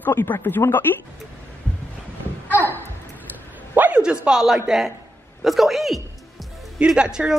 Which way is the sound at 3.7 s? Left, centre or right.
Right.